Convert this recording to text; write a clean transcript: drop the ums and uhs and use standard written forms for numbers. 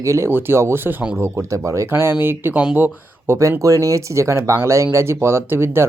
গেলে অতি অবশ্যই সংগ্রহ করতে পারো। এখানে আমি একটি কম্বো ওপেন করে নিয়েছি, যেখানে বাংলা, ইংরাজি, পদার্থবিদ্যা।